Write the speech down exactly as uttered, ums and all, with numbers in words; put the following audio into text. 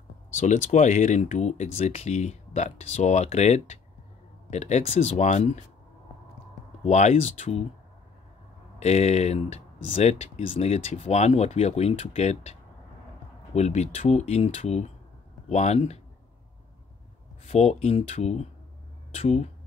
So let's go ahead and do exactly that. So our grad at x is one, y is two, and z is negative one. What we are going to get will be two into one, four into two,